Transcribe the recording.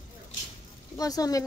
Bon zanmi m.